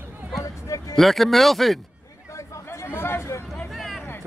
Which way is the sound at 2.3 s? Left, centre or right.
Left.